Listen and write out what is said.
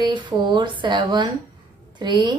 3 4 7 3।